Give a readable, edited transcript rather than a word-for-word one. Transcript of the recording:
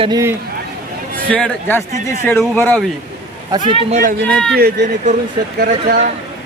आणि शेड जास्तीची शेड उभं राहावी अशी तुम्हाला विनंती आहे, जेणेकरून शेतकऱ्याच्या.